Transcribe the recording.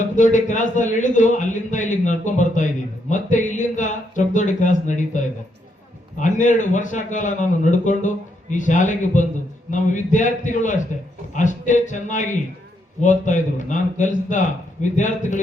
ಚೊಕ್ಕದೊಡ್ಡಿ cross ಅಲ್ಲಿ ಇಳಿದು ಅಲ್ಲಿಂದ ಇಲ್ಲಿಗೆ ನಡ್ಕೊಂಡ್ ಬರ್ತಾ ಇದ್ದೀನಿ. ಮತ್ತೆ ಇಲ್ಲಿಂದ ಚೊಕ್ಕದೊಡ್ಡಿ ಕ್ರಾಸ್ ನಡೀತಾ ಇದೆ. 12 ವರ್ಷ ಕಾಲ ನಾನು ನಡ್ಕೊಂಡು ಈ ಶಾಲೆಗೆ ಬಂದು ನಮ್ಮ ವಿದ್ಯಾರ್ಥಿಗಳು ಅಷ್ಟೇ ಅಷ್ಟೇ ಚೆನ್ನಾಗಿ ಓದ್ತಾ ಇದ್ರು. ನಾನು ಕಲಿಸಿದ ವಿದ್ಯಾರ್ಥಿಗಳು.